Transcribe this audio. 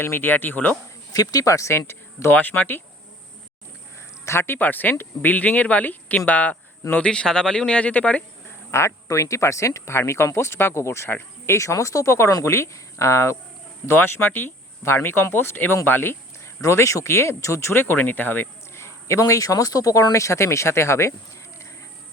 মিডিয়াটি হলো 50% দোআঁশ মাটি, 30% বিল্ডিংয়ের বালি কিংবা নদীর সাদা বালিও নেওয়া যেতে পারে, আর 20% ভার্মিকম্পোস্ট বা গোবর সার। এই সমস্ত উপকরণগুলি দোআঁশ মাটি, ভার্মিকম্পোস্ট এবং বালি রোদে শুকিয়ে ঝুরঝুরে করে নিতে হবে এবং এই সমস্ত উপকরণের সাথে মেশাতে হবে।